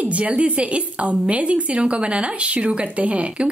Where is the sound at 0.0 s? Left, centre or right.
Right.